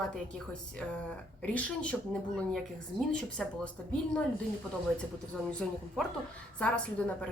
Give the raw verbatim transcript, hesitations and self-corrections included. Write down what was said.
Якихось е, рішень, щоб не було ніяких змін, щоб все було стабільно. Людині подобається бути в зоні, в зоні комфорту. Зараз людина.